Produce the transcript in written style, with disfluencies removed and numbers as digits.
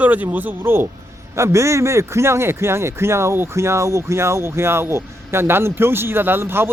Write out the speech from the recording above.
떨어진 모습으로 그냥 매일매일 그냥 해, 그냥 해, 그냥 하고 그냥 하고 그냥 하고 그냥 하고, 그냥 나는 병신이다, 나는 바보.